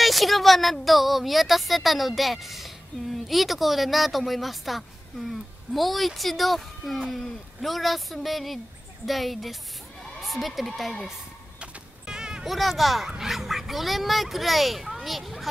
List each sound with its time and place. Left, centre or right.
0.0 s a woman's voice: centre
11.6 s music: centre
12.4 s a child's voice: centre